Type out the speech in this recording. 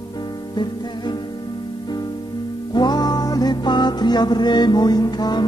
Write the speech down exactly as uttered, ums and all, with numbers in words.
Per te. Quale patria avremo in cambio?